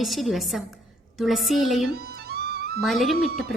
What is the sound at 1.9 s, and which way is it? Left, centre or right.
Music, right.